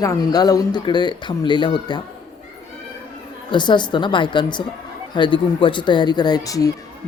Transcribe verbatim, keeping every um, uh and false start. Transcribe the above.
रांगा लावून तिकडे थांबलेल्या होत्या. कसं असतं ना बायकांचं, हळदी कुंकवाची तयारी करायची.